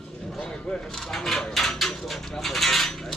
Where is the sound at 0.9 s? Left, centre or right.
Centre.